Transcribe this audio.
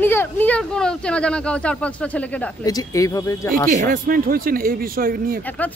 নিজের কোনো চেনা জানা কাউ 4-5টা ছেলেকে ডাকলে। এই যে এইভাবে যে এই কি হ্যারাসমেন্ট হয়েছে না এই বিষয় নিয়ে? একটা।